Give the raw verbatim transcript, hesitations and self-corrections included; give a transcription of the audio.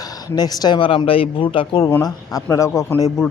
Next time আর আমরা এই ভুলটা করব না, আপনারাও কখনো এই ভুল।